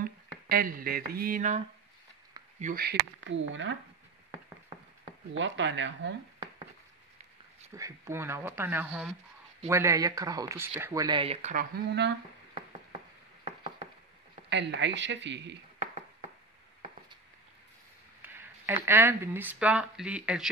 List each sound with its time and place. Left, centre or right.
0.5 s speech: right
2.6 s speech: right
5.4 s speech: right
7.7 s speech: centre; by 12.2 s right
14.5 s speech: right
18.2 s speech: centre